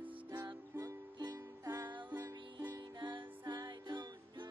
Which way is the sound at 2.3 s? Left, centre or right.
Right.